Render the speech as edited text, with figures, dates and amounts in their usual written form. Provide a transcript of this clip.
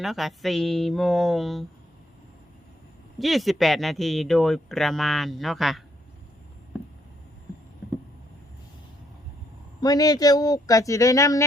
เนาะค่ะ 4 โมง 28 นาทีโดยประมาณเนาะค่ะ มื้อนี้เจ๊อูก็สิได้นำแน